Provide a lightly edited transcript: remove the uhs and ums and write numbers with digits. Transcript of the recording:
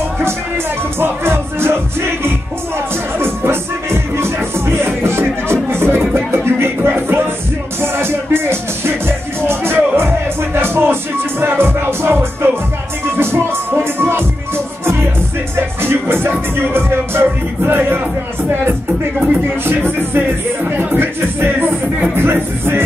Committed like the Buffaloes and Look Jiggy. Who I trusted? But send me if you just yeah. Ain't shit that you can say to me, but you eat breakfast. Young, but I done did shit that you won't do. Go ahead with that bullshit you blab about going through. I got niggas who punk on your block and in your spot. Yeah, sit next to you, protecting you, but they'll murder you, player. Down status, nigga, we get chips and sins, bitches is, clips and sins.